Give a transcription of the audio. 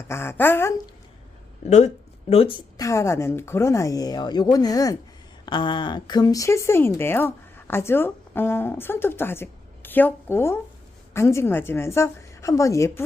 아가한 로지타라는 그런 아이예요. 요거는 금실생인데요. 아주 손톱도 아주 귀엽고 앙증맞으면서 한번 예쁘게.